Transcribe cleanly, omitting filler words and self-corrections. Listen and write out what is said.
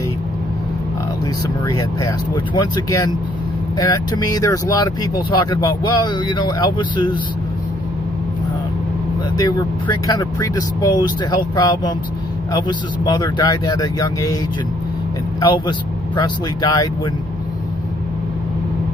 Lisa Marie had passed, which once again, and to me, there's a lot of people talking about, well, you know, Elvis's, they were kind of predisposed to health problems. Elvis's mother died at a young age, and Elvis Presley died when